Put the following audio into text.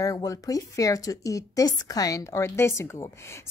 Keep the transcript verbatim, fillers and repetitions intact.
Will prefer to eat this kind or this group.